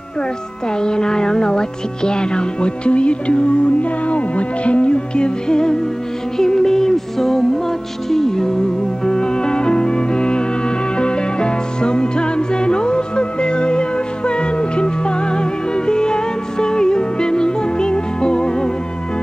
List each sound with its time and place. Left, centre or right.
0.7 s music: centre